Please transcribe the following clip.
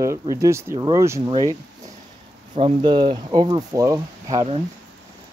Reduce the erosion rate from the overflow pattern.